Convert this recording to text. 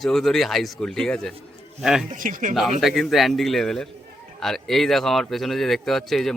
Chowdhury high school, ঠিক আছে? হ্যাঁ, নামটা কিন্তু অ্যান্ডিং লেভেলের। আর এই দেখো আমার পেছনে যে দেখতে পাচ্ছ, এই যে।